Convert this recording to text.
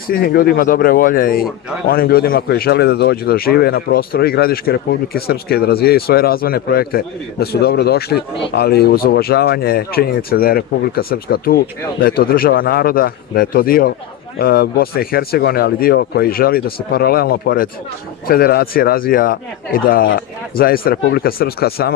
Svim ljudima dobre volje i onim ljudima koji žele da dođu da žive na prostoru i Gradiške Republike Srpske i da razvijaju svoje razvojne projekte, da su dobro došli, ali uz uvažavanje činjenice da je Republika Srpska tu, da je to država naroda, da je to dio Bosne i Hercegovine, ali dio koji želi da se paralelno pored federacije razvija i da zaista Republika Srpska sama.